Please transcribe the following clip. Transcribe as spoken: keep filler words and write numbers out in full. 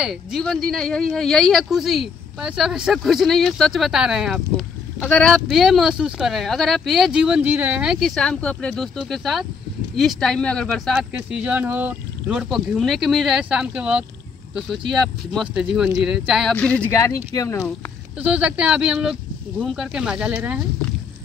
जीवन जीना यही है, यही है खुशी, पैसा वैसा कुछ नहीं है, सच बता रहे हैं आपको। अगर आप ये महसूस कर रहे हैं, अगर आप ये जीवन जी रहे हैं कि शाम को अपने दोस्तों के साथ इस टाइम में अगर बरसात के सीजन हो, रोड पर घूमने के मिल रहा है शाम के वक्त, तो सोचिए आप मस्त जीवन जी रहे हैं, चाहे आप बेरोजगार ही क्यों ना हो। तो सोच सकते हैं अभी हम लोग घूम करके मज़ा ले रहे हैं।